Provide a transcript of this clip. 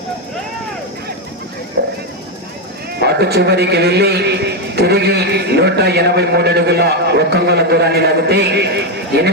అటు చివరికి వెళ్ళి తిరిగి 183 అడుగుల 1 అంగుళ దూరాన్ని లాగితే.